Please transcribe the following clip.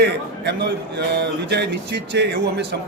એમનો વિજય નિશ્ચિત છે એવું અમે.